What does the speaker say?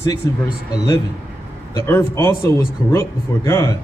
6 and verse 11. The earth also was corrupt before God.